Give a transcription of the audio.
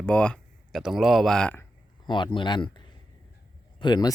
บ่ก็ต้องรอว่าฮอดมื้อนั้น พื้นมัน